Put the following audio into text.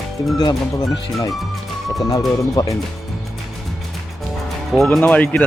10 minute നടന്നപ്പോൾ തന്നെ ക്ഷീണമായി. അപ്പോൾ തന്നെ അവർ ഓരോന്ന് പറയുന്നുണ്ട്. പോകുന്ന വഴിക്ക്.